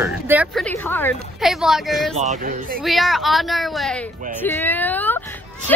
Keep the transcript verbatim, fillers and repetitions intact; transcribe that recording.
They're pretty hard. Hey vloggers. Vloggers. We are on our way, way. to